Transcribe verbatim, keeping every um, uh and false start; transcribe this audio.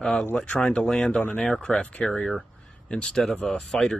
uh, trying to land on an aircraft carrier instead of a fighter.